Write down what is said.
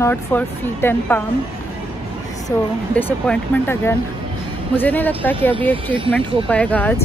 Not for feet and palm. So disappointment again. मुझे नहीं लगता कि अभी एक ट्रीटमेंट हो पाएगा आज।